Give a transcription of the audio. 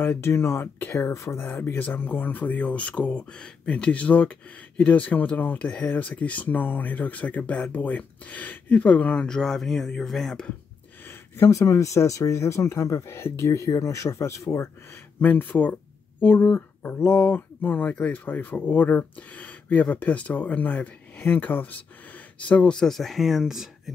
I do not care for that because I'm going for the old school vintage look. He does come with an alternate head. Looks like he's snoring. He looks like a bad boy. He's probably going on a drive and you know, your vamp. Here comes some accessories. I have some type of headgear here. I'm not sure if that's for men for order or law. More likely it's probably for order. We have a pistol, a knife, handcuffs, several sets of hands.